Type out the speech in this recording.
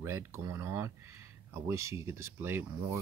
Red going on. I wish he could display more.